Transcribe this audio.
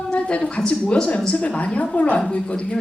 때도 같이 모여서 연습을 많이 한 걸로 알고 있거든요.